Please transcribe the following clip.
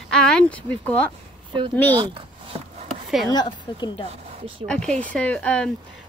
And we've got Phil the Me. Phil. I'm not a freaking duck. Okay, so.